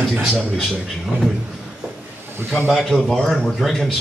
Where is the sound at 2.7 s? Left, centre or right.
Centre.